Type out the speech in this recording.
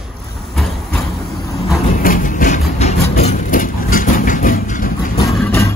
(no speech)